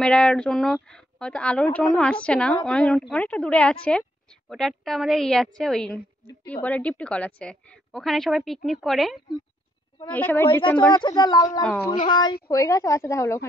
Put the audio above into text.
ক্যামেরার জন্য হয়তো আলোর জন্য আসছে না, অনেকটা দূরে আছে। ওটা একটা আমাদের ইয়ে আছে, ওই কি বলে ডিপটি কল আছে, ওখানে সবাই পিকনিক করে। এই সবাই ডিসেম্বর লাল লাল ফুল হয়, হয়ে গেছে আছে তাহলে ওখানে।